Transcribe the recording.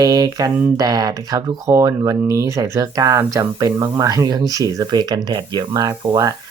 กันแดดครับทุกคนวันนี้ใส่เสื้อกล้ามจำเป็นมากๆที่ต้องฉีดสเปรย์กันแดดเยอะมากเพราะว่า